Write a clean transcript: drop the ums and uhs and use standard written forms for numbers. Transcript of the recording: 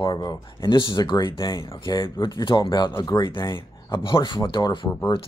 Parvo. And this is a Great Dane, okay? You're talking about a Great Dane. I bought it for my daughter for her birthday.